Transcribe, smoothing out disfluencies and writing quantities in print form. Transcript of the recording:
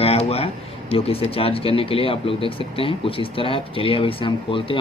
लगाया हुआ है, जो कि इसे चार्ज करने के लिए आप लोग देख सकते हैं कुछ इस तरह है। तो चलिए अब इसे हम खोलते हैं।